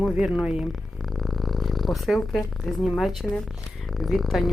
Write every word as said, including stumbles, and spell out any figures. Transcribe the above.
Неймовірної посилки з Німеччини від Таню.